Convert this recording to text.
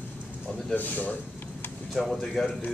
on the depth chart. We tell them what they got to do.